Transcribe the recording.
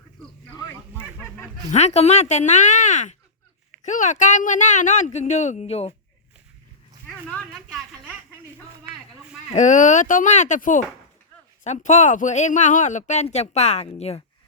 หาก็มาแต่นา คือว่ากายเมื่อหน้านอนกึ่งดึงอยู่ เอานอนหลังจากคันแล้วทั้งนี้โทรมาก็ลงมา เออโตมาแต่ผู้ สัมพ่อเผื่อเองมาฮอดแล้วแป้นจากปากอยู่